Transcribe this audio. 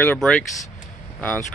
Trailer brakes.